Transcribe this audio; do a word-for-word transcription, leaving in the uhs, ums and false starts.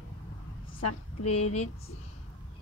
Sacrilege.